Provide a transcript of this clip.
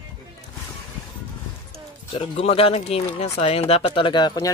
Pero gumagana gimmick niya, sayang. Dapat talaga, kunyari.